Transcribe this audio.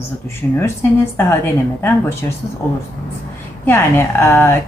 Düşünürseniz daha denemeden başarısız olursunuz. Yani.